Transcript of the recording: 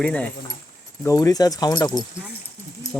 नाही, गौरीचाच खाऊन टाकू.